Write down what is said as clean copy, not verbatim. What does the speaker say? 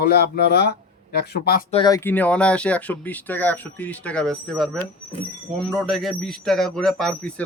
তাহলে আপনারা 105 টাকায় কিনে অনায়াসে 120 টাকা 130 টাকা বেচতে পারবেন। 15 থেকে 20 টাকা করে পার পিসে।